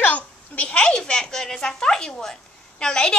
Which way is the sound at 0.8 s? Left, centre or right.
Centre.